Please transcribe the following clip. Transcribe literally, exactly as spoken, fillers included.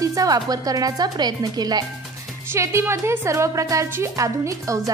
वापर करण्याचा प्रयत्न केलाय. शेतीमध्ये सर्व प्रकारची आधुनिक अवजारे.